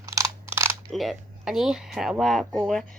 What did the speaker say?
เนี่ยอันนี้หาว่าโกงนะ